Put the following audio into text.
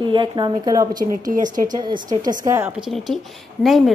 या economical opportunity या status का अपॉर्चुनिटी नहीं मिल।